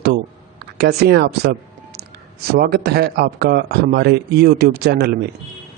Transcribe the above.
तो कैसे हैं आप सब? स्वागत है आपका हमारे YouTube channel में।